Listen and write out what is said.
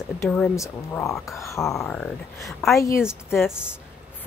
Durham's Rock Hard. I used this.